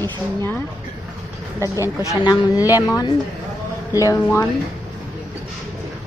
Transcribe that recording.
Niya. Lagyan ko siya ng lemon. Lemon.